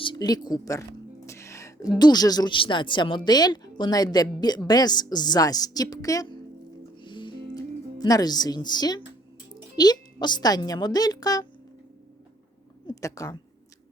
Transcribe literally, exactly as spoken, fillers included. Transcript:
Лі Купер. Дуже зручна ця модель, вона йде без застібки на резинці. І остання моделька така.